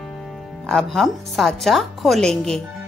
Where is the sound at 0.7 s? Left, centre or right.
Centre.